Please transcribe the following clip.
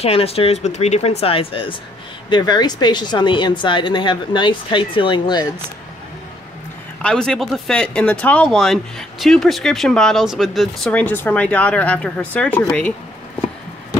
Canisters with three different sizes. They're very spacious on the inside and they have nice tight sealing lids. I was able to fit in the tall one two prescription bottles with the syringes for my daughter after her surgery.